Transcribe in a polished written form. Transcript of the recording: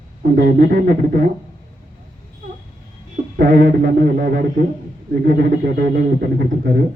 அந்த மீட்டிங் அப்படித்தான் பாகுபாடு இல்லாமல் எல்லா வார்டுக்கும் எங்களுக்கு வந்து கேட்டதெல்லாம் பண்ணி கொடுத்துருக்காரு.